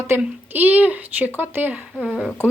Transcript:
І чекати, коли.